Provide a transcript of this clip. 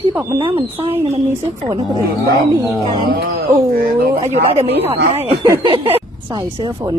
ที่บอกมันน่ามันไส้นะมันมีเสื้อฝนนะคนอื่นไม่มีกันโอ้อายุแล้วเดี๋ยวนี้ถอดให้ ใส่เสื้อฝน